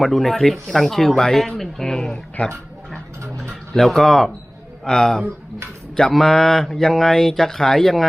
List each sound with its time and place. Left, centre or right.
0.0 s speech: centre
2.4 s speech: left
3.5 s speech: centre
4.9 s speech: centre